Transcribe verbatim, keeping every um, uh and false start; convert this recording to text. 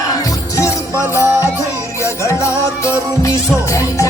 ಬುದ್ಧಿರ್ಬಲ ಧೈರ್ಯಗಳ ಕರುಣಿಸೋ.